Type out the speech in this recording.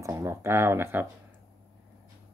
ของร9นะครับ